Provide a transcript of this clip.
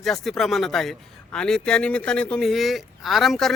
जास्ती प्रमाणात आहे आणि त्यानिमित्ताने तुम्ही हे आराम करण्या.